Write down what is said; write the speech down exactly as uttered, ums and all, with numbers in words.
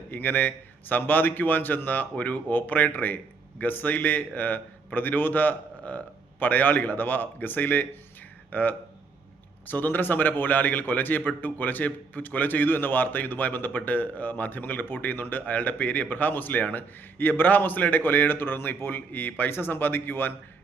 ഇങ്ങനെ സമ്പാദിക്കുവാൻ ചെന്ന ഒരു ഓപ്പറേറ്ററെ ഗസയിലെ പ്രതിരോധ പടയാളികൾ അഥവാ ഗസയിലെ സ്വതന്ത്ര സമര പോരാളികൾ കൊല ചെയ്യപ്പെട്ടു കൊല ചെയ്യ കൊല ചെയ്തു എന്ന വാർത്ത ഇതുമായി ബന്ധപ്പെട്ട് മാധ്യമങ്ങൾ റിപ്പോർട്ട് ചെയ്യുന്നുണ്ട്. അയാളുടെ പേര് എബ്രഹാം മുസ്ലയാണ്. ഈ എബ്രഹാം മുസ്ലയുടെ കൊലയെ തുടർന്ന് ഇപ്പോൾ ഈ പൈസ സമ്പാദിക്കുവാൻ